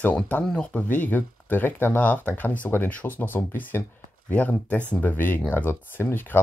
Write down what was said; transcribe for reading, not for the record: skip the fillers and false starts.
Und dann noch bewege, direkt danach, dann kann ich sogar den Schuss noch so ein bisschen währenddessen bewegen. Also ziemlich krass.